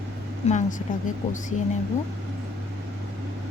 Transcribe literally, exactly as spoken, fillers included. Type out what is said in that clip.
মাংসটাকে কষিয়ে নেব।